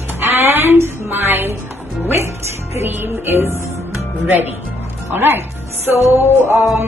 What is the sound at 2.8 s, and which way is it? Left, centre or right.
Music, right.